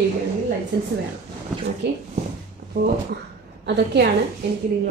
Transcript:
ചെയ്യുകയാണെങ്കിൽ ലൈസൻസ് വേണം. ഓക്കെ, അപ്പോൾ അതൊക്കെയാണ് എനിക്ക് നിങ്ങളോട്.